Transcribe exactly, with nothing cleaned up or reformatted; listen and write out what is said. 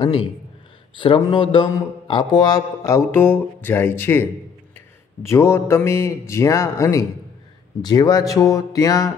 અને શ્રમનો દમ આપોઆપ આવતો જાય છે. જો તમે જ્યાં અને જેવા છો ત્યાં.